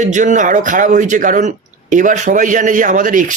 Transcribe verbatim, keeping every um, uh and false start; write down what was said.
জন্য আরও খারাপ হয়েছে, কারণ এবার সবাই জানে যে আমাদের।